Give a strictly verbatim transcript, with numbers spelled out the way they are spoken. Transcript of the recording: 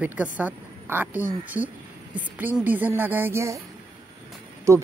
का साथ आठ इंची स्प्रिंग डिजाइन लगाया गया है। तो।